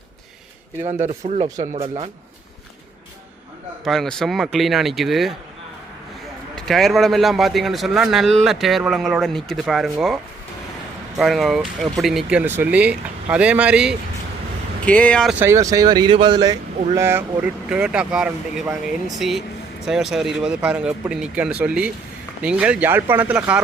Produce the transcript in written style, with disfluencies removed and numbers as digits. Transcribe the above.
இது வந்து ஒரு full option model தான். பாருங்கள், செம்ம க்ளீனாக நிற்கிது. டயர் வளம் எல்லாம் பார்த்தீங்கன்னு சொன்னால் நல்ல டயர் வளங்களோட நிற்கிது. பாருங்க பாருங்க எப்படி நிற்குன்னு சொல்லி. அதே மாதிரி KR 0020இல் உள்ள ஒரு டொயோட்டா கார் நிற்கிது பாருங்கள். NC 0020 பாருங்கள் எப்படி நிற்கன்னு சொல்லி. நீங்கள் யாழ்ப்பாணத்தில் கார்.